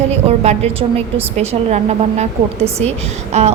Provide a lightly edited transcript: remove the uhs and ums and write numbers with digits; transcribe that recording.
ওর বার্থডের জন্য একটু স্পেশাল রান্নাবান্না করতেছি।